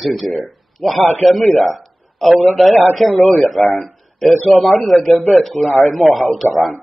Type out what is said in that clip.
Jireen. Waxaa ka mid ah awradhayaha kan loo yaqaan ee Soomaalida galbeedkuna ay mooha u taqaan.